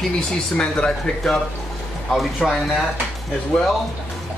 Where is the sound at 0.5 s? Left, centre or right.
Centre.